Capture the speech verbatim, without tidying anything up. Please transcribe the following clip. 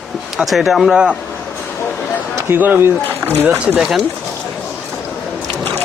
আচ্ছা, এটা আমরা কি করে ভিজাচ্ছি দেখেন।